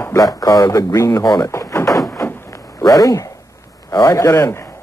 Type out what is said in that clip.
Black car is a Green Hornet. Ready? All right, get in.